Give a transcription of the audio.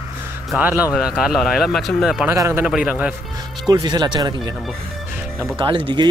காரில் வராங்க. எல்லாம் மேக்ஸிமம் பணக்காரங்க தானே படிக்கிறாங்க. ஸ்கூல் ஃபீஸே லட்சக்கணக்கு. இங்கே நம்ம காலேஜ் டிகிரி.